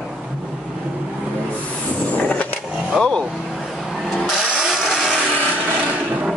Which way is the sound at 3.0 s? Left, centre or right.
Centre.